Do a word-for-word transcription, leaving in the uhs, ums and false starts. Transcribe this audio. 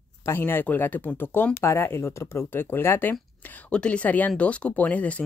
Página de colgate punto com para el otro producto de Colgate. Utilizarían dos cupones de